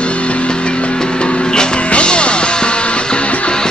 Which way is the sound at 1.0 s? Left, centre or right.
Left.